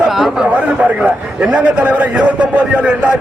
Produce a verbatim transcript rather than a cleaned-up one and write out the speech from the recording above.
வருது பாருங்களேன். என்னங்க தலைவரை, இருபத்தி ஒன்பது ஏழு ரெண்டாயிரத்தி.